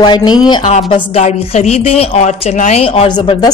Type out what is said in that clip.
नहीं है, आप बस गाड़ी खरीदें और चलाएं और ज़बरदस्त।